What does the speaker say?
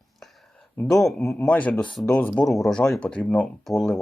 Майже до збору врожаю потрібно поливати.